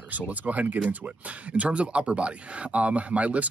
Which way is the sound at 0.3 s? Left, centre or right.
Right.